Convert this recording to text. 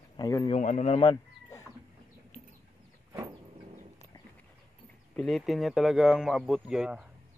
Ayun yung ano na naman. Pilitin niya talaga ang maabot, guys.